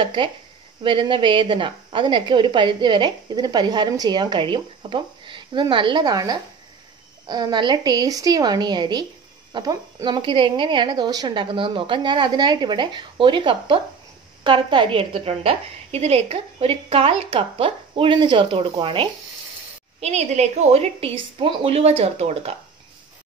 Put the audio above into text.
ഒക്കെ വരുന്ന വേദന അതിനൊക്കെ ഒരു പരിധി വരെ ഇതിന് പരിഹാരം ചെയ്യാൻ കഴിയും. അപ്പം ഇത് നല്ലതാണ്, നല്ല ടേസ്റ്റിയുമാണ് ഈ അരി. അപ്പം നമുക്കിത് എങ്ങനെയാണ് ദോശ ഉണ്ടാക്കുന്നതെന്ന് നോക്കാം. ഞാൻ അതിനായിട്ടിവിടെ 1 കപ്പ് കറുത്ത അരി എടുത്തിട്ടുണ്ട്. ഇതിലേക്ക് ഒരു 1/4 കപ്പ് ഉഴുന്ന് ചേർത്ത് കൊടുക്കുവാണേ. ഇനി ഇതിലേക്ക് 1 ടീസ്പൂൺ ഉലുവ ചേർത്ത് കൊടുക്കാം.